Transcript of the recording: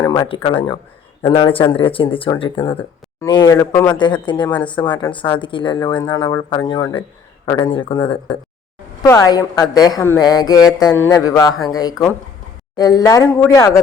മാറ്റിക്കളഞ്ഞോ എന്നാണ് ചന്ദ്രിക ചിന്തിച്ചുകൊണ്ടിരിക്കുന്നത്. എന്നെ എളുപ്പം അദ്ദേഹത്തിന്റെ മനസ്സ് മാറ്റാൻ സാധിക്കില്ലല്ലോ എന്നാണ് അവൾ പറഞ്ഞുകൊണ്ട് അവിടെ നിൽക്കുന്നത്. ഉറപ്പായും അദ്ദേഹം മേഘയെ തന്നെ വിവാഹം കഴിക്കും. എല്ലാവരും കൂടി.